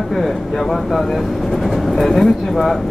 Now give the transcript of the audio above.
八幡です。出口は。